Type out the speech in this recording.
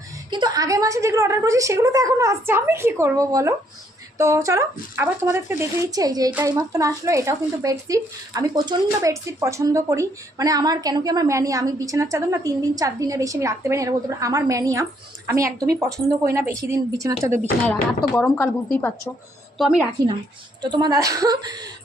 কিন্তু আগের মাসে যেগুলো অর্ডার করেছি সেগুলো তো এখনও আসছে, আমি কী করবো বলো? তো চলো আবার তোমাদেরকে দেখে দিচ্ছি। এই যে এটা এইমাত্র আসলো, এটাও কিন্তু বেডশিট। আমি প্রচণ্ড বেডশিট পছন্দ করি, মানে আমার কেন কি আমার ম্যানিয়া, আমি বিছানার চাদর না 3 দিন 4 দিনের বেশি আমি রাখতে পারি না, এটা বলতে পারি আমার ম্যানিয়া। আমি একদমই পছন্দ করি না বেশি দিন বিছানার চাদর বিছানায় রাখা, আর তো গরমকাল বুঝতেই পারছো, তো আমি রাখি না। তো তোমার দাদা।